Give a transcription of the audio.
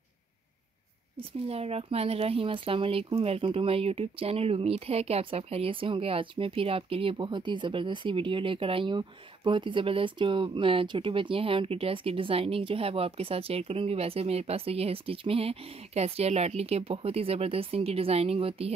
बिस्मिल्लाहिर्रहमानिर्रहीम, अस्सलाम वालेकुम, welcome to my YouTube channel. उम्मीद है कि आप सब खैरियत से होंगे। आज मैं फिर आपके लिए बहुत ही ज़बरदस्त सी वीडियो लेकर आई हूँ। बहुत ही ज़बरदस्त जो छोटी बच्चियाँ हैं उनकी ड्रेस की डिज़ाइनिंग जो है वो आपके साथ शेयर करूँगी। वैसे मेरे पास तो यह स्टिच में है, कैस्टिया लाडली के बहुत ही ज़बरदस्त इनकी डिज़ाइनिंग होती है।